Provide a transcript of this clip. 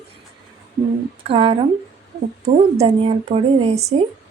కారం, ఉప్పు, ధనియాల పొడి వేసి.